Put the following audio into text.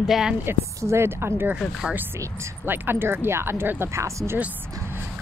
Then it slid under her car seat, like under the passenger's.